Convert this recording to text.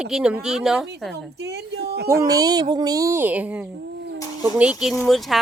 กินขนมจีนเนาะ มีขนมจีนอยู่ พรุ่งนี้ พรุ่งนี้ พรุ่งนี้กินมื้อเช้า